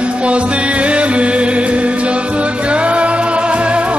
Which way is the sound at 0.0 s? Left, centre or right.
Right.